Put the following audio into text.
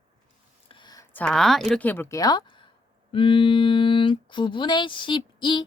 자, 이렇게 해볼게요. 9분의 12.